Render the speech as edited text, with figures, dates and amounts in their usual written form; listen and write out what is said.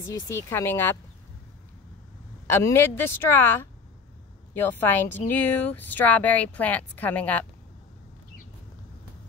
You see coming up, amid the straw, you'll find new strawberry plants coming up.